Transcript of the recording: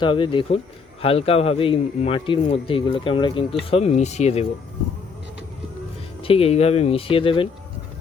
হবে। দেখুন হালকাভাবে এই মাটির মধ্যে এগুলোকে আমরা কিন্তু সব মিশিয়ে দেব। ঠিক এইভাবে মিশিয়ে দেবেন।